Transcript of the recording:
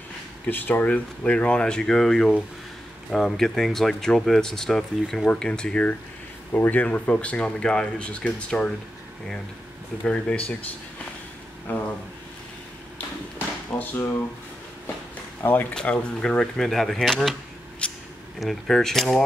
Get you started. Later on as you go, you'll get things like drill bits and stuff that you can work into here. But we're focusing on the guy who's just getting started and the very basics. Also, I'm going to recommend to have a hammer and a pair of channel.